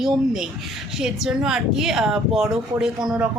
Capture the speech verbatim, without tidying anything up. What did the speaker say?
নিয়ম নেই, সেজন্য আর কি বড় করে কোনো রকম।